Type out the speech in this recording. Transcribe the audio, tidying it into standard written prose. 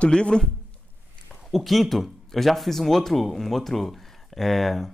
Livro. O quinto, eu já fiz um outro.